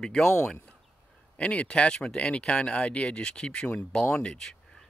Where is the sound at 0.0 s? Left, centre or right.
Centre.